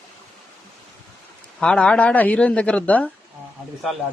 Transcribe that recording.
ఆడ ఆడ ఆడ హీరోయిన్ దగ్గర వద్దా?